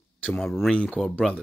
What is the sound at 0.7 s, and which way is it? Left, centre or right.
Speech, left.